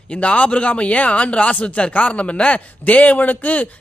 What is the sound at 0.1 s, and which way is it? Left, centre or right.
Speech, left.